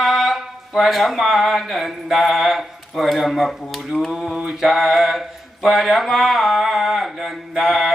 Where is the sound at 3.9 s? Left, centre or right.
Centre.